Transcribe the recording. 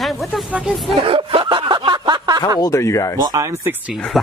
What the fuck is that? How old are you guys? Well, I'm 16.